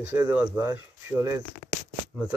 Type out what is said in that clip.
סדר הדבש שולט.